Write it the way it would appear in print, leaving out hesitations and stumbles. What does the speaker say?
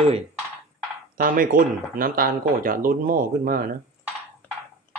ย ถ้าไม่คนน้ำตาลก็จะล้นหม้อขึ้นมานะ